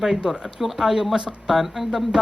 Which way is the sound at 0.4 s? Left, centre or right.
Centre.